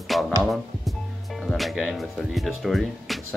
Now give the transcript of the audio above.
5 nylon, and then again with the leader story, the